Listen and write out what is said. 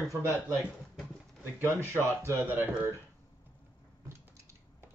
From that, like, the gunshot that I heard.